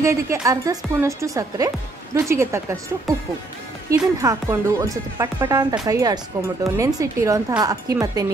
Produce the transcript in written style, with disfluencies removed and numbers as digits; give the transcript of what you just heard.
ಈಗ ಇದಕ್ಕೆ ಅರ್ಧ ಸ್ಪೂನಷ್ಟು ಸಕ್ಕರೆ, ರುಚಿಗೆ ತಕ್ಕಷ್ಟು ಉಪ್ಪು ಇದನ್ನು ಹಾಕ್ಕೊಂಡು ಒಂದ್ಸತಿ ಪಟ್ಪಟ ಅಂತ ಕೈ ಆಡಿಸ್ಕೊಂಬಿಟ್ಟು ನೆನೆಸಿಟ್ಟಿರುವಂತಹ ಅಕ್ಕಿ ಮತ್ತು.